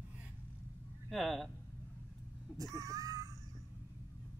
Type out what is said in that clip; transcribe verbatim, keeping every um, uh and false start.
Yeah.